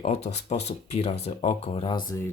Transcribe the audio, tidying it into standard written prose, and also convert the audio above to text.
Oto sposób pi razy oko razy.